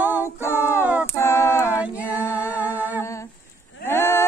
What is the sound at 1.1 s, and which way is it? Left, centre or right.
Female singing, left.